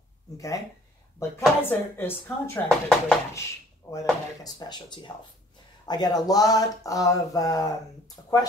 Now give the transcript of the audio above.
Okay? But Kaiser is contracted with ASH, or the American Specialty Health. I get a lot of questions.